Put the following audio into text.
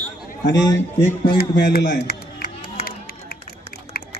आणि एक पॉइंट मिळालेला आहे.